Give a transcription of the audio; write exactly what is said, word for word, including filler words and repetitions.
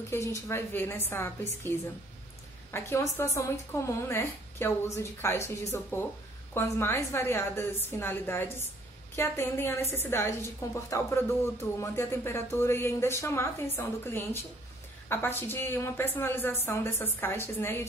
Que a gente vai ver nessa pesquisa? Aqui é uma situação muito comum, né, que é o uso de caixas de isopor com as mais variadas finalidades que atendem à necessidade de comportar o produto, manter a temperatura e ainda chamar a atenção do cliente a partir de uma personalização dessas caixas, né, e